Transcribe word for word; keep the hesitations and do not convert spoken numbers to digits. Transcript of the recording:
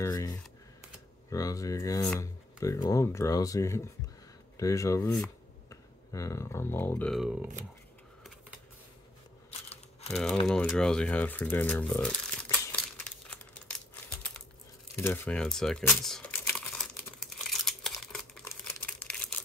Drowsy again. Big, well, drowsy. Deja vu. Yeah, Armaldo. Yeah, I don't know what Drowsy had for dinner, but he definitely had seconds.